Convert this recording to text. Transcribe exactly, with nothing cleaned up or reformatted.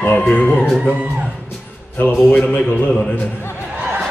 Okay, well, hell of a way to make a living, isn't it?